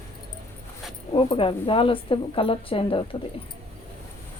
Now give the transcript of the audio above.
ఊపు కాదు, గాలి వస్తే కలర్ చేంజ్ అవుతుంది.